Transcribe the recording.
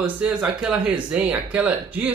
Vocês aquela resenha, aquela